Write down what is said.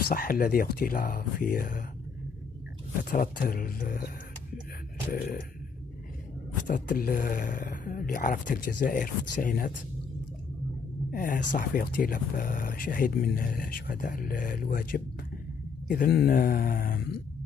صح الذي اغتيل في فترة اللي عرفت الجزائر في التسعينات، صحفي اغتيل شهيد من شهداء الواجب. إذن.